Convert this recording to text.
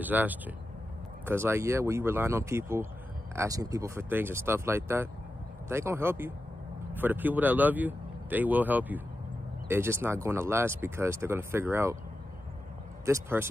Disaster. Because, like, yeah, when you relying on people, asking people for things and stuff like that, they gonna help you. For the people that love you, they will help you. It's just not gonna last because they're gonna figure out this person.